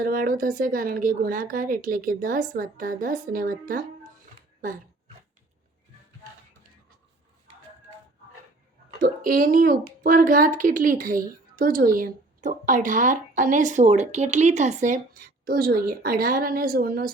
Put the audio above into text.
સરવાળો થશે, કારણ કે ગુણાકાર એટલે કે 10 વત્તા 10 અને વત્તા 12. તો એની ઉપર ઘાત કેટલી થઈ? તો જોઈએ તો 18 અને 16 કેટલી થશે? તો જોઈએ, 18 અને 16નો.